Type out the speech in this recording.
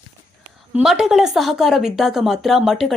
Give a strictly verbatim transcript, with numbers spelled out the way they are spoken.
ಮಠಗಳ ಸಹಕಾರವಿದ್ದಾಗ ಮಾತ್ರ ಮಠಗಳ.